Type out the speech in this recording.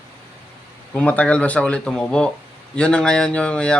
Kung matagal ba siya ulit tumubo. Yun na ngayon yung.